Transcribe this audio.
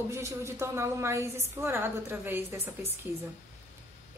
O objetivo de torná-lo mais explorado através dessa pesquisa.